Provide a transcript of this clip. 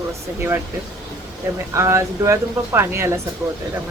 थोडंसं हे वाटतं, त्यामुळे आज डोळ्यातून पण पाणी आल्यासारखं होतं. त्यामुळे.